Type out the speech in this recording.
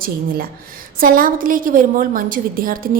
ചെയ്യുന്നില്ല. സല്ലാപത്തിലേക്ക് വരുമ്പോൾ മഞ്ജു വിദ്യാർത്ഥിനി.